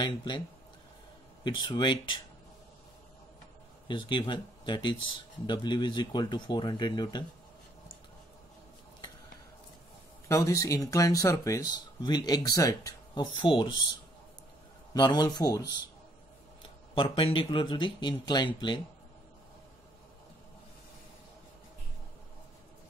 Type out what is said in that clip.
Plane. Its weight is given, that is W is equal to 400 Newton. Now this inclined surface will exert a force, normal force, perpendicular to the inclined plane.